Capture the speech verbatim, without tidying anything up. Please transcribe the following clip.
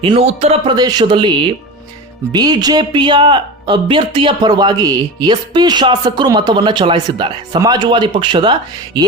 ಇನ್ನು ಉತ್ತರ ಪ್ರದೇಶದಲ್ಲಿ ಬಿಜೆಪಿಯ ಅಭ್ಯರ್ಥಿಯ ಪರವಾಗಿ ಎಸ್ ಪಿ ಶಾಸಕರು ಮತವನ್ನು ಚಲಾಯಿಸಿದ್ದಾರೆ. ಸಮಾಜವಾದಿ ಪಕ್ಷದ.